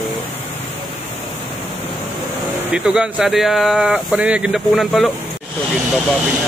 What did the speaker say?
Tito Gans, adi, panini, gindapunan palo. Ito, ginbababing na.